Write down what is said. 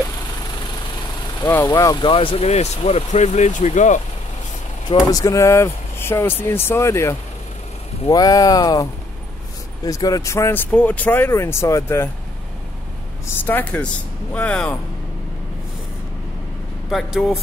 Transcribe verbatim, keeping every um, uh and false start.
Oh wow, guys, look at this. What a privilege we got. Driver's gonna show us the inside here. Wow. There's got a transporter trailer inside there. Stackers. Wow. Back door.